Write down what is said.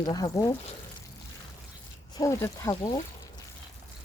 하고 새우도 타고.